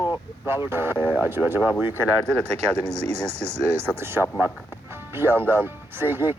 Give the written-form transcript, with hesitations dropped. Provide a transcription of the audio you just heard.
Daha doğrusu Acaba bu ülkelerde de tekelden izinsiz satış yapmak Bir yandan SGK.